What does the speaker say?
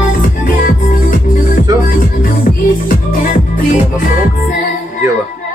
Все. Пошел на срок. Дело.